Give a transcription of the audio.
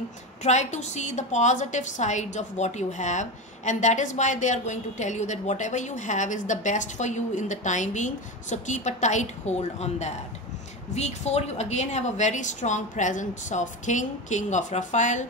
Try to see the positive sides of what you have, and that is why they are going to tell you that whatever you have is the best for you in the time being. So keep a tight hold on that. Week 4, you again have a very strong presence of King of Raphael.